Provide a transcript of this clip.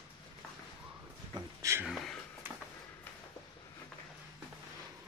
Acha.